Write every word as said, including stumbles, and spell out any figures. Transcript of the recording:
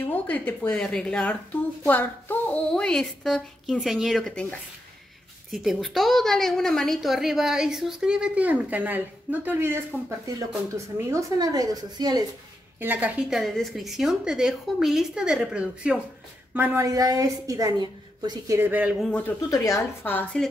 Que te puede arreglar tu cuarto o este quinceañero que tengas. Si te gustó, dale una manito arriba y suscríbete a mi canal. No te olvides compartirlo con tus amigos en las redes sociales. En la cajita de descripción te dejo mi lista de reproducción, Manualidades Idania. Pues si quieres ver algún otro tutorial fácil.